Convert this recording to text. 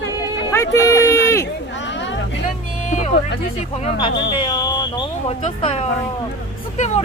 화이팅! 빌런님 오늘 2시 공연 봤는데요. 너무 멋졌어요. 숙대머리.